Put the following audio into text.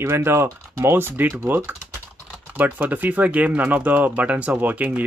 Even the mouse did work, but for the FIFA game, none of the buttons are working.